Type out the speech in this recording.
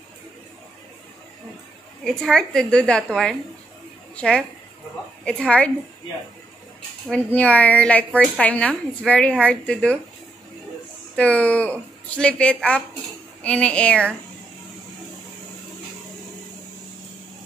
It's hard to do that one, Chef. It's hard. Yeah. When you are like first time now, it's very hard to do. Yes. To slip it up in the air.